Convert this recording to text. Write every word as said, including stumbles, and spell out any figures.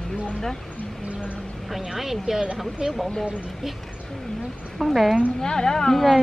Vuông đó. Hồi nhỏ em chơi là không thiếu bộ môn gì chứ. Bóng đèn. Nhớ rồi đó. Như đây.